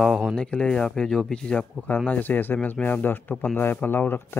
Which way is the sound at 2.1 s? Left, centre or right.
Left.